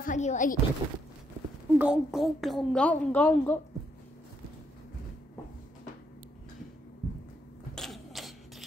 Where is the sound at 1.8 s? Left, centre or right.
Centre.